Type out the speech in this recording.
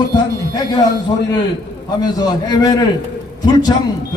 못한 해괴한 소리를 하면서 해외를 줄창.